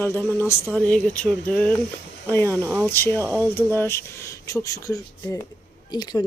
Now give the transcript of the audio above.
Hemen hastaneye götürdüm. Ayağını alçıya aldılar. Çok şükür ilk önce.